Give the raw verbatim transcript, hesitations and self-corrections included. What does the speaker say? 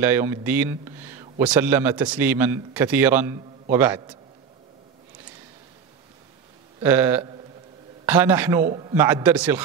إلى يوم الدين وسلم تسليما كثيرا، وبعد. ها نحن مع الدرس.